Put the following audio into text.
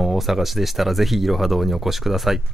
をお探しでしたら、ぜひいろは堂にお越しください。